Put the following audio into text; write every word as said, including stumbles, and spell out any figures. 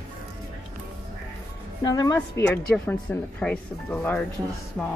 Now there must be a difference in the price of the large and the small.